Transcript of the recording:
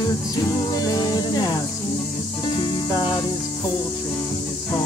Too late in asking if the Peabody's coal train is home.